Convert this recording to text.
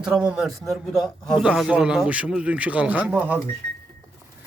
Antrenman versinler. Bu da hazır. Bu da hazır olan şu anda. kuşumuz dünkü kalkan. Uçuma hazır.